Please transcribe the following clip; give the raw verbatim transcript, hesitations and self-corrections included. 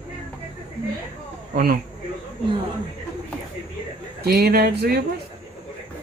¿O no? No. ¿Quién era el suyo, pues?